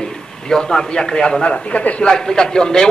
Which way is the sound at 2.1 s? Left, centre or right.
Left.